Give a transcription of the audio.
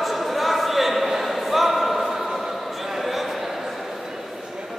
Trafień. 2 punkty. Dziękuję.